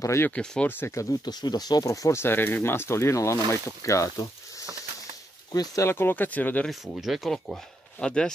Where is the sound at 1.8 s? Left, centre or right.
Left.